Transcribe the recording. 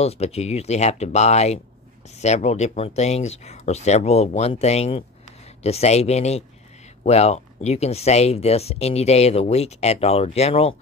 But you usually have to buy several different things or several of one thing to save any. Well, you can save this any day of the week at Dollar General.